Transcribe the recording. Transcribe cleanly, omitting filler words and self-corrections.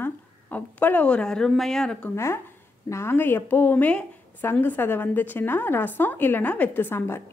அவ்வளோ ஒரு அருமையாக இருக்குங்க. நாங்கள் எப்போவுமே சங்கு சதை வந்துச்சுன்னா ரசம் இல்லைன்னா வெத்து சாம்பார்.